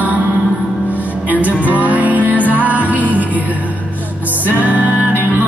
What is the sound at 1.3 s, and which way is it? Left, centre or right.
Music, right.